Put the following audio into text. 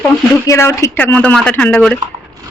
ঢুকিয়ে দাও ঠিকঠাক মতো, মাথা ঠান্ডা করে।